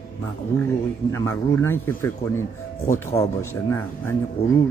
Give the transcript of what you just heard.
مغرور نه که فکر کنین خودخواه باشه، نه، من غرور.